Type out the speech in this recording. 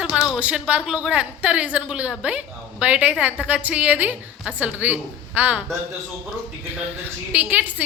మనం ocean park లో కూడా ఎంత రీజనబుల్ గా అబ్బాయి, బయట అయితే ఎంత ఖర్చు అయ్యేది అసలు. Super, ticket అంతే చీప్. టికెట్.